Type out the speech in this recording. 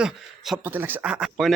চটপটি লাগছে।